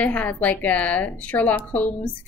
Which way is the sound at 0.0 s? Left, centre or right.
Left.